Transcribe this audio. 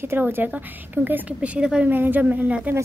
तरह हो जाएगा, क्योंकि इसकी पिछली दफ़ा भी मैंने जब मैंने लाया था।